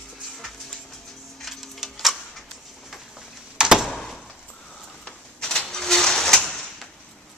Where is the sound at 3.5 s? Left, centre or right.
Centre.